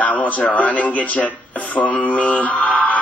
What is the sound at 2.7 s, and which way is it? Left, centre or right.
Music, left.